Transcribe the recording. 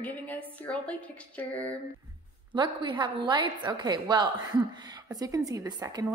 Giving us your old light fixture. Look, we have lights. Okay, well, as you can see, the second one.